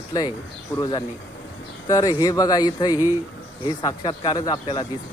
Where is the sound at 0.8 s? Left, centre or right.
Centre.